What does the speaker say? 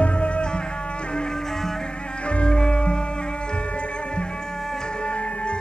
(no speech)